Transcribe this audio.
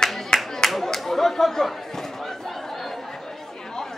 Go, go, go.